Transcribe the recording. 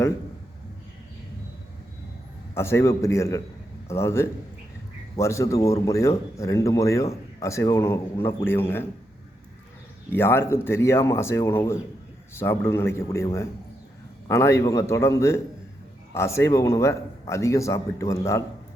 அசைவ பிரியர்கள், அதாவது வருஷத்துக்கு ஒரு முறையோ ரெண்டு முறையோ அசைவ உணவு உண்ணக்கூடியவங்க, யாருக்கும் தெரியாமல் அசைவ உணவு சாப்பிடணும்னு நினைக்கக்கூடியவங்க. ஆனால் இவங்க தொடர்ந்து அசைவ உணவை அதிகம் சாப்பிட்டு வந்தால்.